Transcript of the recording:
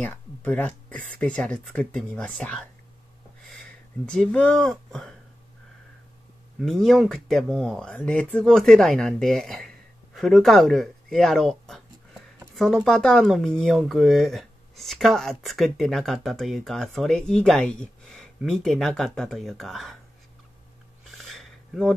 ブラックスペシャル作ってみました。自分、ミニ四駆ってもう、列号世代なんで、フルカウル、エアロ、そのパターンのミニ四駆しか作ってなかったというか、それ以外見てなかったというか。の